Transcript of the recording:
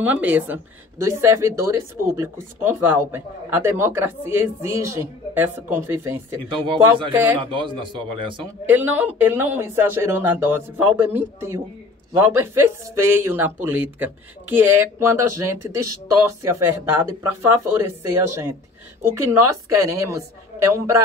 Uma mesa dos servidores públicos com Valber. A democracia exige essa convivência. Então, Valber exagerou na dose, na sua avaliação? Ele não exagerou na dose. Valber mentiu. Valber fez feio na política, que é quando a gente distorce a verdade para favorecer a gente. O que nós queremos é um Brasil.